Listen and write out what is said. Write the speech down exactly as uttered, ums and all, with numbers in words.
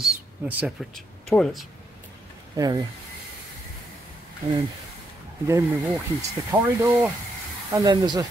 And a separate toilet area. And then again, we walk into the corridor, and then there's a